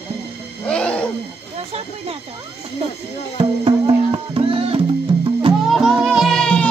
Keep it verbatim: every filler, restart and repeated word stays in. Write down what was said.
सबै नाच।